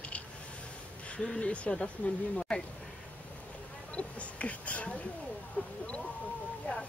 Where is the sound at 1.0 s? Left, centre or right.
Left.